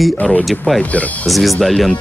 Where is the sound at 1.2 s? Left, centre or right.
Centre.